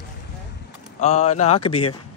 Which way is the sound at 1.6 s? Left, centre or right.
Left.